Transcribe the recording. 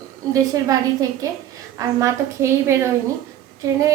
দেশের বাড়ি থেকে, আর মা তো খেয়েই বেরোয়নি। ট্রেনে।